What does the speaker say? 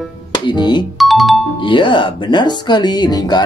Ini? Ya, benar sekali, lingkaran.